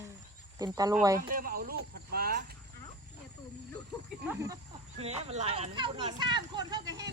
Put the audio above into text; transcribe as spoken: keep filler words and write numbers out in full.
เป็นตะรวย เริ่มเอาลูกผัดมา เนี่ยมันลายอัน เข้ามีสามคนเข้ากับแห้ง.